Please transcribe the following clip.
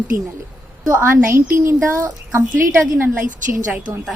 19ರಲ್ಲಿ. So ಆ 19ಇಂದ ಕಂಪ್ಲೀಟಾಗಿ ನನ್ನ ಲೈಫ್ ಚೇಂಜ್ ಆಯಿತು ಅಂತ.